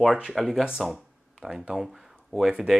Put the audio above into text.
Corte a ligação. Tá? Então o F10